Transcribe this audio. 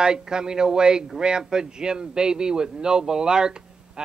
Coming away, Grandpa Jim Baby with Noble Lark.